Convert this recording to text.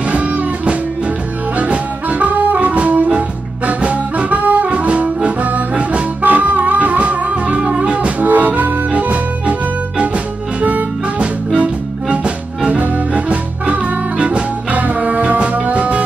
(no speech)